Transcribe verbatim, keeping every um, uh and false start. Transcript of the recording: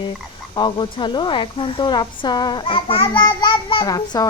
অগোছালো। এখন তো রাফসা, এখন রাফসা।